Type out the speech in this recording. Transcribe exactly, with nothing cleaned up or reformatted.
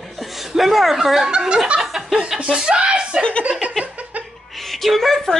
Remember our first... Shush! Do you remember our first